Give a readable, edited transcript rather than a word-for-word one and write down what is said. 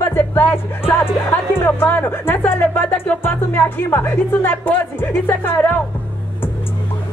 Fazer flash, sabe? Aqui, meu mano, nessa levada que eu faço minha rima. Isso não é pose, isso é carão.